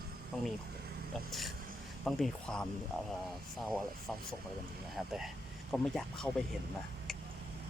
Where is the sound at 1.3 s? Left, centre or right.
Centre.